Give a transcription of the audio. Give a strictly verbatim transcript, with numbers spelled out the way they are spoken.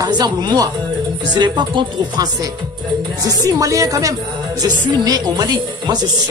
Par exemple, moi, je n'ai pas contre Français. Je suis malien quand même. Je suis né au Mali. Moi, je suis.